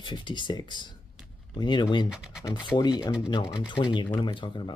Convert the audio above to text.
56. We need a win. I'm 40. I'm 28. What am I talking about?